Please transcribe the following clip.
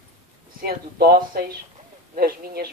Sendo dóceis nas minhas.